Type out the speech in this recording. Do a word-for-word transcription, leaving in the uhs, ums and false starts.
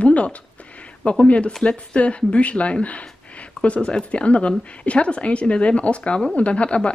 Wundert, warum hier das letzte Büchlein größer ist als die anderen. Ich hatte es eigentlich in derselben Ausgabe und dann hat aber